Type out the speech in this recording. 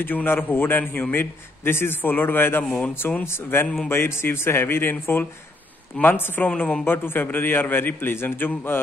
June are hot and humid. This is followed by the monsoons when Mumbai receives heavy rainfall. Months from November to February are very pleasant. जो